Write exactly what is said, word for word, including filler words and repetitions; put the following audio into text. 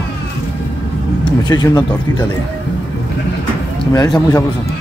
Me estoy echando una tortita de, de milanesa muy sabrosa.